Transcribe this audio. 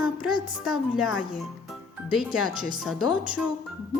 Представляє дитячий садочок.